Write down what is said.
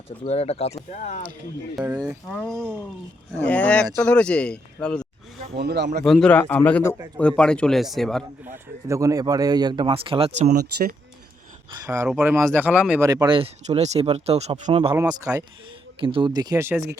আচ্ছা, দু একটা কাতলা। একটা ধরেছে লালু। বন্ধুরা, আমরা কিন্তু ওই পাড়ে চলে এসেছি এবার। দেখুন, এপারে ওই একটা মাছ খেলাচ্ছে মনে হচ্ছে। আর ওপারে মাছ দেখালাম, এবার এপারে চলে এসেছে। এবার তো সবসময় ভালো মাছ খায়, কিন্তু দেখে আসি আজকে।